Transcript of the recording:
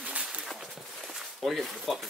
I want to get into the fucking.